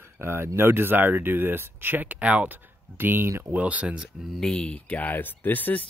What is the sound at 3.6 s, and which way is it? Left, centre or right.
Speech, right.